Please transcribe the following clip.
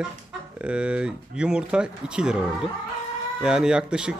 Yumurta 2 lira oldu. Yani yaklaşık